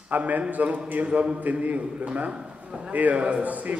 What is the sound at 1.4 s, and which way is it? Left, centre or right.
Speech, right.